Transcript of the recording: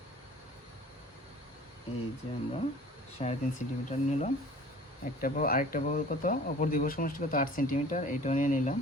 এই যে আমরা 3.5 সেন্টিমিটার নিলাম একটা বাহু, আরেকটা বাহু কত, অপর দুই বাহু সমষ্টি কত 8 সেন্টিমিটার, এটাও নিয়ে নিলাম।